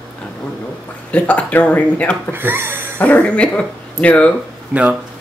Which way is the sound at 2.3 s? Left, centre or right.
Right.